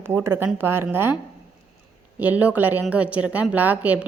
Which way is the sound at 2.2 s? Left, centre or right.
Right.